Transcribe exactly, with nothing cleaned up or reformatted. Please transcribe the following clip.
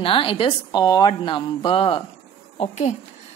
It is odd number. Okay.